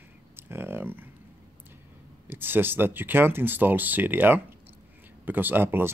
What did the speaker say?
It says that you can't install Cydia because Apple has